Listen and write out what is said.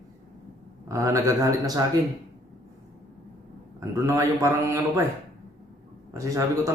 Nagagalit na sa akin. Andun na nga yung parang ano pa eh. Kasi sabi ko talaga,